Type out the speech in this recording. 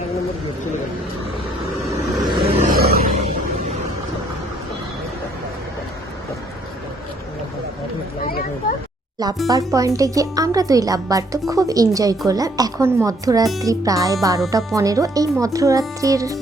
Lovebird পয়েন্টে গিয়ে আমরা দুই লাভবার্ড তো খুব এনজয় করলাম। এখন মধ্যরাত্রি প্রায় 12টা 15। এই মধ্যরাত্রির